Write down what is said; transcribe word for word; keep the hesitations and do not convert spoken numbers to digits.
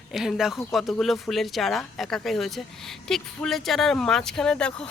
এখানে দেখো কতগুলো ফুলের চারা একাকাই হয়েছে। ঠিক ফুলের চারার মাঝখানে দেখো।